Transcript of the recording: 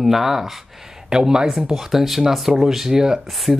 Lunar é o mais importante na astrologia sideral.